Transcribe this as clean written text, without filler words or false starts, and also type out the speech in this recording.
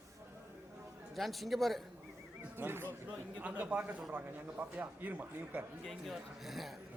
ஜான்சி, இங்கே பாரு. அங்க பார்க்க சொல்றாங்க, நீ அங்க பாப்பியா? இருமா, நீ உட்கார். இங்க.